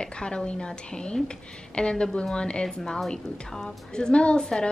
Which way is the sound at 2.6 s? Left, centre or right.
Centre.